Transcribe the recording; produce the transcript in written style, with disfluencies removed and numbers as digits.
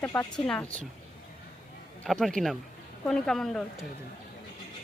পাচ্ছি না। আচ্ছা, আপনার কি নাম? কণিকা মণ্ডল। ছেড়ে দিন।